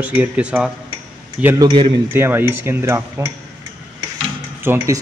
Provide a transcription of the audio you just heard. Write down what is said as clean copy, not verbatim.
Gear के साथ yellow gear मिलते हैं भाई इसके अंदर आपको 34।